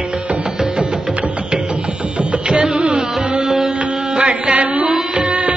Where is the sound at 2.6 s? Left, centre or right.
Right.